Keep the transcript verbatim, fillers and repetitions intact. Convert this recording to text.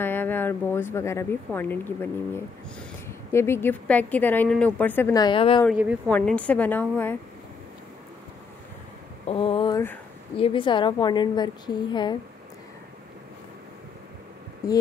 बनाया हुआ है और बोज वगैरह भी फॉन्डेंट की बनी हुई है। ये भी गिफ्ट पैक की तरह इन्होंने ऊपर से बनाया हुआ है और ये भी फॉन्डेंट से बना हुआ है और ये भी सारा फॉन्डेंट वर्क ही है। ये।